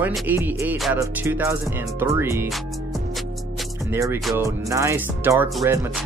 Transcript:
188 out of 2003. And there we go. Nice dark red metallic.